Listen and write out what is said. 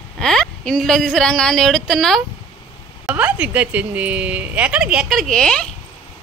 ఇంట్లో తీసుకురాగానే ఏడుతున్నావు. అబ్బా సిగ్గొచ్చింది. ఎక్కడికి ఎక్కడికి?